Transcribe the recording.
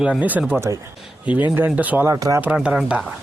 అన్నీ చనిపోతాయి. ఇవేంటంటే సోలార్ ట్రాపర్ అంటారంట.